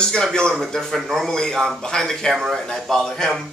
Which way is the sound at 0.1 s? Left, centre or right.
Centre.